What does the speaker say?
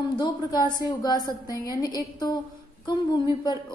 हम दो प्रकार से उगा सकते हैं, यानी एक तो कम भूमि पर।